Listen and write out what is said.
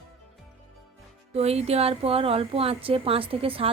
দই দেওয়ার পর অল্প আঁচে 5 থেকে 7।